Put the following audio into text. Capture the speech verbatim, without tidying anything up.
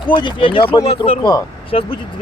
У меня Ходите, я держу вас за руку. болит Рука. Сейчас будет.